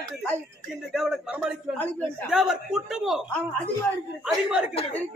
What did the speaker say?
இந்த தேவனுக்கு வரமளிக்க வேண்டும். தேவர் கூட்டமோ அதிகமா இருக்கிறது. அதிகமா இருக்கின்றது.